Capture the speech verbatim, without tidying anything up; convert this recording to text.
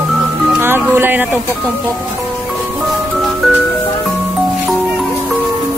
Mga gulay na tumpok-tumpok.